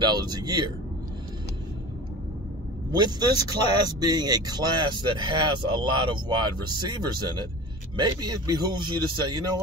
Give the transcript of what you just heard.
A year. With this class being a class that has a lot of wide receivers in it, maybe it behooves you to say, you know